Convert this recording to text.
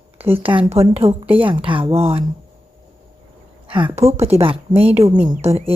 คือการพ้นทุกข์ได้อย่างถาวร หากผู้ปฏิบัติไม่ดูหมิ่นตนเ